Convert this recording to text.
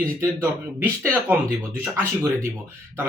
কেজিতে 20 টাকা কম দিব, 280 করে দিব। তারা।